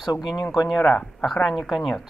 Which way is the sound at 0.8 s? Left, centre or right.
Centre.